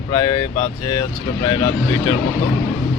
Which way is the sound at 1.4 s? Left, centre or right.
Centre.